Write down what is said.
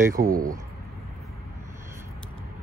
Cool.